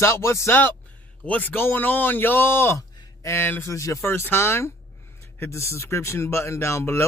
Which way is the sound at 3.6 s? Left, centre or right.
Left.